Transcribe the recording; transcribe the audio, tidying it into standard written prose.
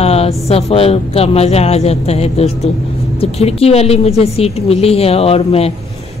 सफ़र का मज़ा आ जाता है दोस्तों। तो खिड़की वाली मुझे सीट मिली है और मैं।